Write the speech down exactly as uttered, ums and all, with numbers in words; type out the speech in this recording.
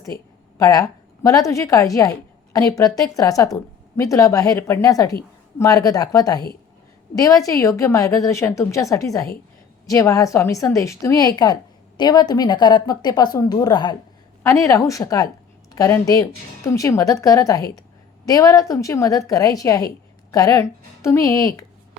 बाळा, मला तुझी काळजी आहे आणि प्रत्येक त्रासातून मी तुला बाहेर पडण्यासाठी मार्ग दाखवत आहे. देवाचे योग्य मार्गदर्शन तुमच्यासाठीच आहे. जेव्हा हा स्वामी संदेश तुम्ही ऐकाल तेव्हा तुम्ही नकारात्मकतेपासून दूर राहाल आणि राहू शकाल, कारण देव तुमची मदत करत आहेत. देवाला तुमची मदत करायची आहे, कारण तुम्ही एक.